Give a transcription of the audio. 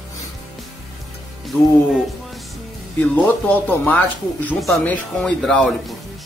Do piloto automático juntamente com o hidráulico.